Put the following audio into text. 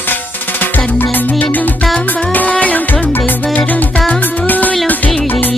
கண்ணமெனும் தாம்பாளம் கொண்டு வரும் தாம்பூலம் கிள்ளி.